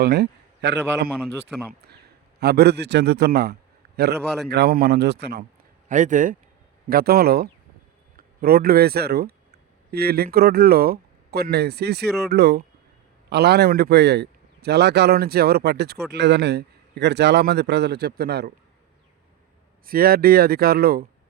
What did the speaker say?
Colony Errabalem మనం చూస్తున్నాం. అభివృద్ధి చెందుతున్న ఎర్రబాలెం గ్రామం మనం చూస్తున్నాం. అయితే గతంలో రోడ్లు వేశారు. ఈ లింక్ రోడ్లలో కొన్ని సీసీ రోడ్లు అలానే ఉండిపోయాయి. చాలా కాలం నుంచి ఎవరు పట్టించుకోవట్లేదని ఇక్కడ చాలామంది ప్రజలు చెప్తున్నారు. సిఆర్డిఏ అధికారులు.